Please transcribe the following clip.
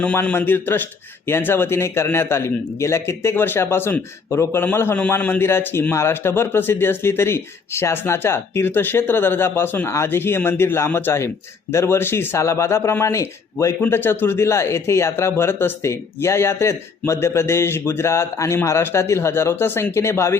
हनुमान मंदिर ट्रस्ट यांच्या वतीने करण्यात आली. गेल्या कित्येक वर्षापासून रोकडमल हनुमान मंदिराची महाराष्ट्रभर प्रसिद्धी असली तरी शासनाच्या तीर्थक्षेत्र दर्जापासून आजही हे मंदिर लांबच आहे. दरवर्षी सालाबादाप्रमाणे वैकुंठ चतुर्थीला येथे यात्रा भरत असते. या यात्रेत मध्य प्रदेश, गुजरात आणि महाराष्ट्रातील हजारोच्या संख्येने भाविक.